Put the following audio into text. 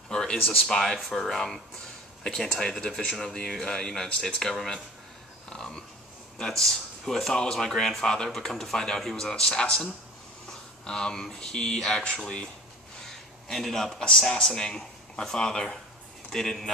Or is a spy for, I can't tell you the division of the United States government. That's who I thought was my grandfather, but come to find out he was an assassin. He actually ended up assassinating my father. They didn't know.